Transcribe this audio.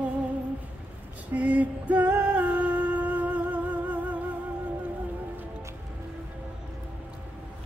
싶다.